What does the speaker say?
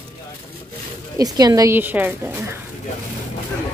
इसके अंदर ये शर्ट है।